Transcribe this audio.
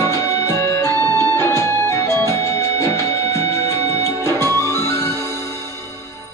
(no speech)